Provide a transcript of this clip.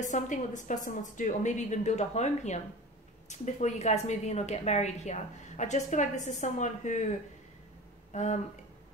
Something what this person wants to do, or maybe even build a home here before you guys move in or get married here. I just feel like this is someone who